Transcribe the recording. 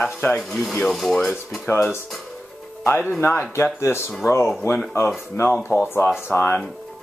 Hashtag Yu-Gi-Oh! Boys, because I did not get this row of Melonpulse last time.